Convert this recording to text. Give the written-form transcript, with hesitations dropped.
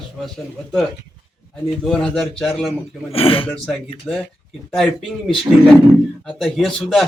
आश्वासन होतं आणि 2004ला मुख्यमंत्री झाल्यावर सांगितलं की टायपिंग मिस्टेक आहे. आता हे सुद्धा.